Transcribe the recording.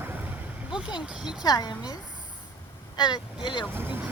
Bugünkü hikayemiz, evet geliyor. Bugünkü